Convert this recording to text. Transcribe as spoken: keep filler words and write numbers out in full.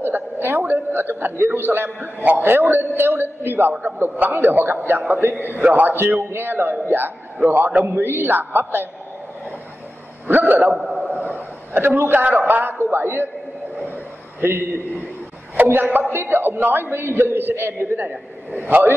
Người ta kéo đến ở trong thành Jerusalem, họ kéo đến kéo đến đi vào trong đồng vắng để họ gặp Giăng Baptist, rồi họ chịu nghe lời ông giảng, rồi họ đồng ý làm báp têm, rất là đông. Ở trong Luca đoạn ba câu bảy ấy, thì ông Giăng Baptist ông nói với dân Israel như thế này nè: hỡi.